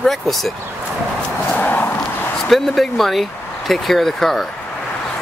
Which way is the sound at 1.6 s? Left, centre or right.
Left.